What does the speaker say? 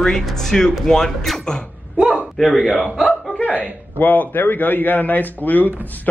3, 2, 1, go. Whoa. There we go. Oh. Okay. Well, there we go. You got a nice glue.